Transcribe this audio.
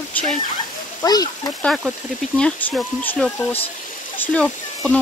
Ручей. Ой, вот так вот ребятня шлепнулась. Шлепнулась.